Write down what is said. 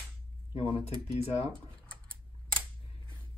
You want to take these out.